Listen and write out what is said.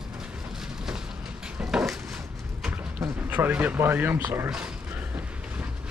I'll try to get by you, I'm sorry.